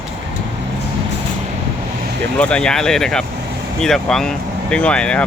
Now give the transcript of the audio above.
เต็มรถอัญญะเลยนะครับ มีแต่ของเล็กหน่อยนะครับ